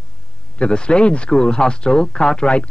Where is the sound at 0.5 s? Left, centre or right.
Centre.